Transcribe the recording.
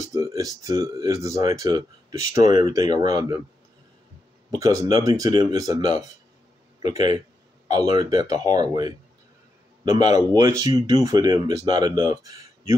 Is designed to destroy everything around them because nothing to them is enough. Okay? I learned that the hard way. No matter what you do for them, it's not enough. You